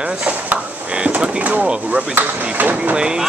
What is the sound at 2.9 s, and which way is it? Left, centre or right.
Speech, centre.